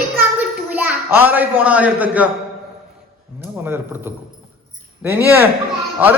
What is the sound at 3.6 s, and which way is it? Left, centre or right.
A man's voice, centre.